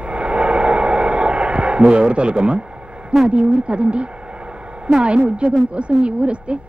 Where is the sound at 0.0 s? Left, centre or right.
Right.